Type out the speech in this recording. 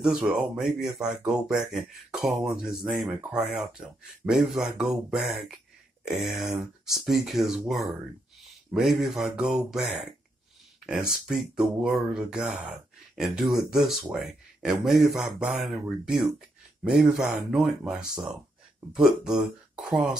This way. Oh, maybe if I go back and call on his name and cry out to him. Maybe if I go back and speak his word. Maybe if I go back and speak the word of God and do it this way. And maybe if I bind and rebuke. Maybe if I anoint myself, put the cross